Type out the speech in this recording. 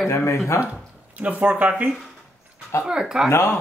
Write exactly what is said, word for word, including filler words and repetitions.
That may, huh? No, furikake? Uh, furikake? No.